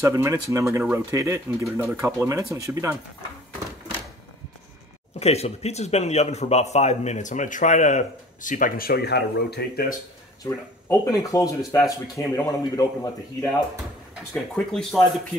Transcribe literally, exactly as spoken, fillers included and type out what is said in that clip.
Seven minutes, and then we're gonna rotate it and give it another couple of minutes, and it should be done. Okay, so the pizza's been in the oven for about five minutes. I'm gonna try to see if I can show you how to rotate this. So we're gonna open and close it as fast as we can. We don't wanna leave it open and let the heat out. I'm just gonna quickly slide the pizza.